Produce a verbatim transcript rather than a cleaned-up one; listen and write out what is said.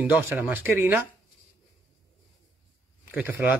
Indossa la mascherina. Questo fra l'altro.